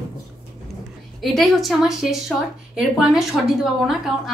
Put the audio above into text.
এটাই হচ্ছে আমার শেষ শট। এরপর আমি আর শট দিতে পারবো না, কারণ।